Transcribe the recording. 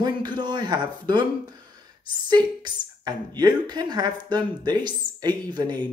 When could I have them? 6, and you can have them this evening.